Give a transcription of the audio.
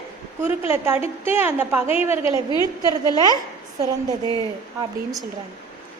குருக்களை தடுத்து அந்த பகைவர்களை வீழ்த்துறதுல சிறந்தது அப்படின்னு சொல்கிறாங்க.